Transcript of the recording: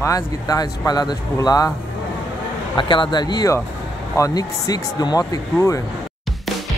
Mais guitarras espalhadas por lá. Aquela dali, ó, Nikki Sixx do Motley Crue.